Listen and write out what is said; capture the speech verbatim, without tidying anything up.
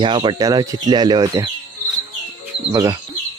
ह्या पट्ट्याला चितल्या आल्या होत्या बघा.